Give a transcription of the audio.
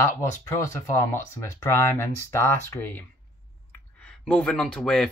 That was Protoform Optimus Prime and Starscream. Moving on to Wave